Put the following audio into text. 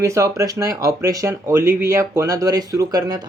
20वा प्रश्न आहे, ऑपरेशन ओलिव्हिया कोणाद्वारे सुरू करण्यात